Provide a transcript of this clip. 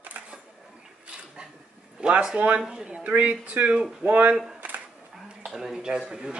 Last one. 3, 2, 1. And then you guys could do